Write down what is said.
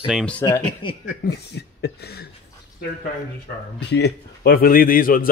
Same set. Third time's a charm. Yeah. What if we leave these ones